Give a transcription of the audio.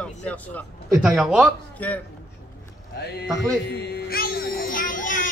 את הירוק? כן. תחליף.